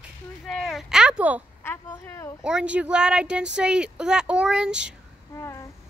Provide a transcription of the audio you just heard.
Who's there? Apple. Apple who? Orange, you glad I didn't say that orange?